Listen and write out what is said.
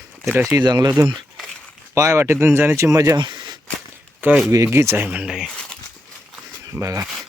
तर अशी जंगलातून पाय वाटेतून जाण्याची मजा काय वेगळीच आहे मंडळी. बघा.